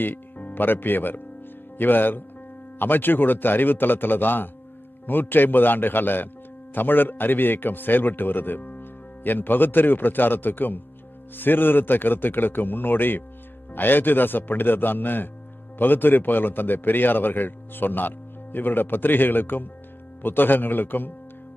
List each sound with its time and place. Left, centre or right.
0.0 s a man's voice: left